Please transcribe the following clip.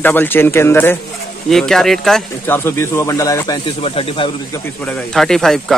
Double chain के अंदर है। ये क्या रेट का है? 420 रुपये बंडल आएगा, 35 रुपये, 35 रुपीज का पीस पड़ेगा ये। 35 का।